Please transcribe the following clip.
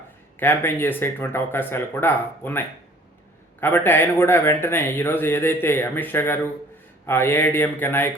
Campaign చేసేటువంటి అవకాశాలు కూడా ఉన్నాయి. కాబట్టి ఆయన కూడా వెంటనే ఈరోజు ఏదైతే అమిత్ షా గారు, ఏఐఏడీఎంకే నాయకులు.